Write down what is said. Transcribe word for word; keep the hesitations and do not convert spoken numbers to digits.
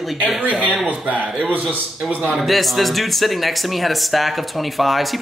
Every hand was bad. It was just, it was not a good time. This, this dude sitting next to me had a stack of twenty-fives. He